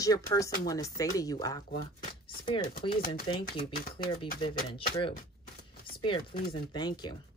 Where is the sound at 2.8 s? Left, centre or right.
Left.